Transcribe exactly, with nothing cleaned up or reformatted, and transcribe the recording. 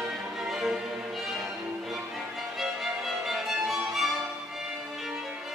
(no speech)